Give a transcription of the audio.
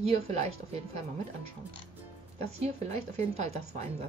Hier vielleicht auf jeden Fall mal mit anschauen. Das hier vielleicht auf jeden Fall, das war ein Satz.